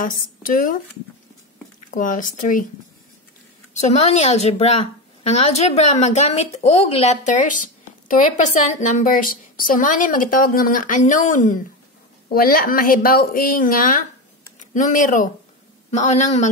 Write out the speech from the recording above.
Plus 2 equals 3. So, mao ni algebra. Ang algebra magamit og letters to represent numbers. So, mao ni magitawag nga mga unknown. Wala mahibaw nga numero. Mao nang.